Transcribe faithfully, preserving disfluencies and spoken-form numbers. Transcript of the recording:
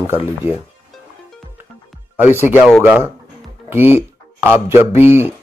कर लीजिए। अब इससे क्या होगा कि आप जब भी।